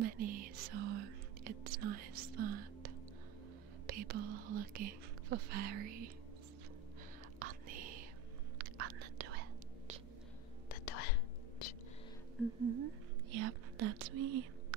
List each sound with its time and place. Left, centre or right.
0.0 s whispering: right
3.8 s speech: right
7.3 s whispering: right
10.7 s whispering: left
12.6 s whispering: right